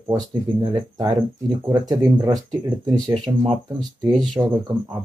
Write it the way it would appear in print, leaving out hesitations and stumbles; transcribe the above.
പോസ്റ്റിന് പിന്നാലെ താരം ഇനി കുറച്ചധികം റെസ്റ്റ് എടുത്തതിനു ശേഷം മാത്രം സ്റ്റേജ് ഷോകൾക്കും.